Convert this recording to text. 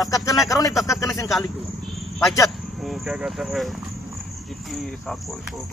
दस्तखत करना है करो, नहीं दस्तखत करने से निकाल दूंगा भाईजान। वो क्या कहता है जीपी साहब को इसको।